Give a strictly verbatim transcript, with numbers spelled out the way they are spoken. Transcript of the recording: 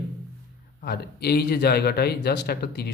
আর এই যে জায়গাটায় জাস্ট একটা তিরিশ।